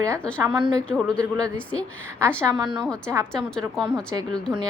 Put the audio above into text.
তো সামান্য একটু হলুদের গুঁড়া দিছি, আর সামান্য হচ্ছে হাফ চামচেরও কম হচ্ছে এগুলো ধনিয়া।